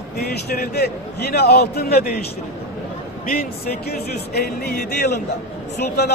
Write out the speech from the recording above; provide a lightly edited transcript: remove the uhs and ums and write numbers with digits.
Değiştirildi. Yine altınla değiştirildi. 1857 yılında Sultan